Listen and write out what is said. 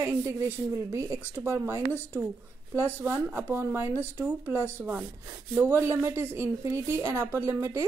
Integration will be x to power minus 2 plus 1 upon minus 2 plus 1. Lower limit is infinity and upper limit is